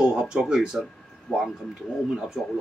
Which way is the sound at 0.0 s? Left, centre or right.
Centre.